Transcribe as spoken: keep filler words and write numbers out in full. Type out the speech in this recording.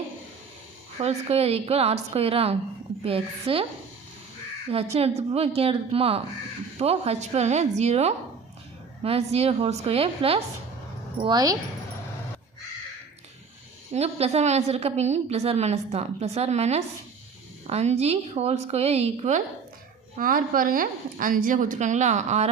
Whole square equal R ஸ்கொயரா? இப்போ x ஹச்னு எடுத்துப்போம், K எடுத்துப்போமா? இப்போது ஹச் பாருங்கள், zero minus zero whole square plus y. இங்கே plus R minus இருக்குது. அப்போ இங்கே plus R minus தான். Plus R minus அஞ்சு whole square equal R பாருங்கள், அஞ்சு தான் கொடுத்துருக்காங்களா? ஆறு.